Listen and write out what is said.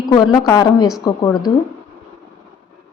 ఈ కూరలో కారం వేసుకోకూడదు.